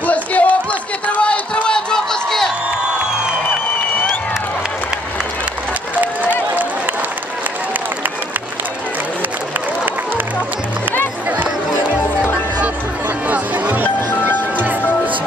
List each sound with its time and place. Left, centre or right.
0.0 s run: left
1.0 s crowd: left
13.3 s music: right
13.9 s music: left